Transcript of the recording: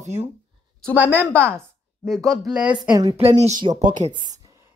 You. To my members, may God bless and replenish your pockets.